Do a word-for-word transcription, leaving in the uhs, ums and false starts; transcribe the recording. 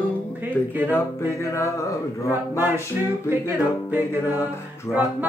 Pick it up, pick it up, drop my shoe, pick it up, pick it up, drop my